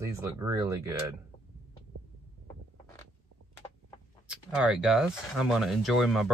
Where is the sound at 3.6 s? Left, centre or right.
Centre.